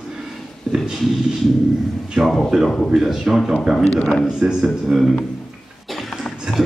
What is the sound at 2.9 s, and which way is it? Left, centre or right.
Speech, centre.